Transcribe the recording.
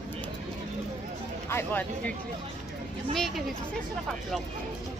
Ej, hvor er det hyggeligt. Mega hyggeligt. Se, så er der bare blomster.